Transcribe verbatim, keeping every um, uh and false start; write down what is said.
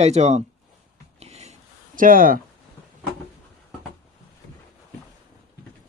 알죠? 자.